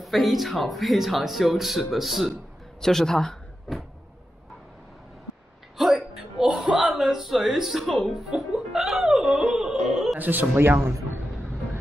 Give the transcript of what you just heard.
非常非常羞耻的事，就是它。嘿，我换了水手服，那是什么样子？